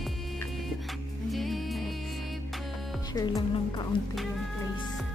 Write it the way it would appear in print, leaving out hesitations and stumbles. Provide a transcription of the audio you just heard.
Ayan guys. Share lang ng kaunti yung place.